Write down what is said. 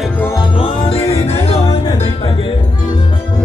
No adiviné.